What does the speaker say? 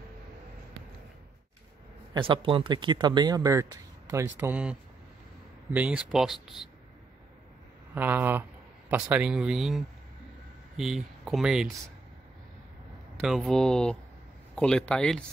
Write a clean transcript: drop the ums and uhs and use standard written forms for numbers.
Essa planta aqui tá bem aberta, então eles estão bem expostos a passarinho vir e comer eles. Então eu vou coletar eles.